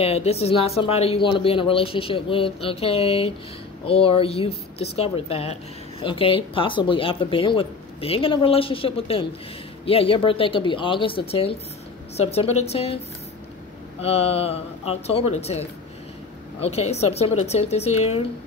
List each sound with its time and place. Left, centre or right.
0.0 s a woman's voice: left
14.0 s a woman's voice: left
16.6 s a woman's voice: left